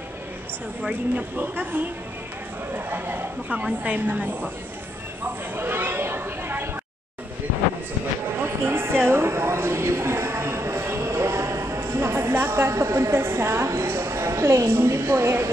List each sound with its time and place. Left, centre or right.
1.1 s a woman's voice: right
3.4 s a woman's voice: right
5.6 s chatter: right
8.5 s a sound: right
13.8 s a woman's voice: right